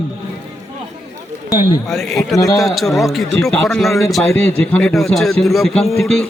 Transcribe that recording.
আর এটা দেখতে পাচ্ছ রকি, দুটো ফরেনার রয়েছে। বাইরে যেখানে বসে আছেন সেখান থেকেই।